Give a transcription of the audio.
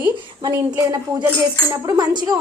మన ఇంట్లో ఏదైనా పూజలు చేసుకున్నప్పుడు మంచిగా.